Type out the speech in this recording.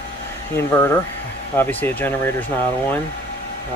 The inverter, obviously a generator's not on.